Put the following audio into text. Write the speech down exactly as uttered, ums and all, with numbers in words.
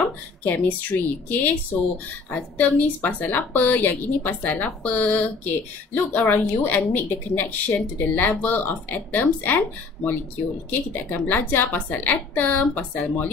Chemistry. Okay, so uh, term ni pasal apa, yang ini pasal apa. Okay, look around you and make the connection to the level of atoms and molecule. Okay, kita akan belajar pasal atom, pasal molecule.